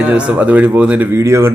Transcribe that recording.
ദിവസം അതുവഴി പോകുന്നതിന്റെ വീഡിയോ.